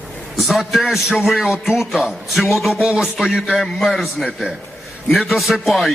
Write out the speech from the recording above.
За те, що ви отута цілодобово стоїте, мерзнете, не досипаєте.